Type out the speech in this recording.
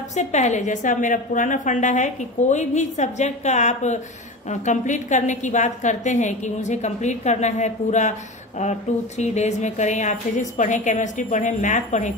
सबसे पहले, जैसा मेरा पुराना फंडा है कि कोई भी सब्जेक्ट का आप कंप्लीट करने की बात करते हैं कि मुझे कंप्लीट करना है पूरा 2-3 डेज में करें, आप फिजिक्स पढ़ें, केमिस्ट्री पढ़ें, मैथ पढ़ें।